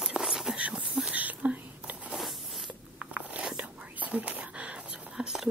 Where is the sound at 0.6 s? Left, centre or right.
Right.